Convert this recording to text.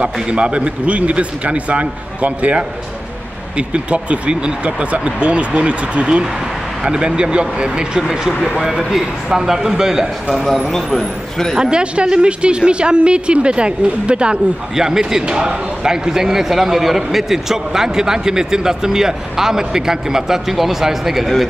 Abgegeben habe. Mit ruhigem Gewissen kann ich sagen, kommt her. Ich bin top zufrieden und ich glaube, das hat mit Bonus nichts zu tun. Hani ben diyorum yok meşhur meşhur diye boyada değil. Standartın böyle. Standartımız böyle. Sürekli. An der Stelle möchte ich mich am Metin bedanken. Ja Metin, dein Kuzenine selam veriyorum. Metin, çok danke danke Metin, dass du mir Ahmet bekannt gemacht hast. Çünkü onun sayesinde geldim. Evet.